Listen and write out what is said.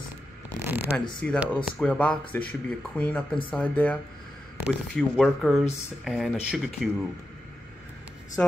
You can kind of see that little square box. There should be a queen up inside there with a few workers and a sugar cube. So